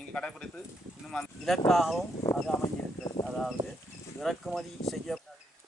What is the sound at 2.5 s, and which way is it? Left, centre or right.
Speech, left.